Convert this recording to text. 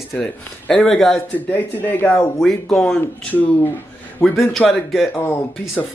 Today. Anyway, guys, today, guys, we've been trying to get pizza.